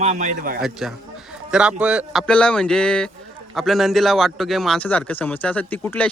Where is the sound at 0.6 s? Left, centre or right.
Centre.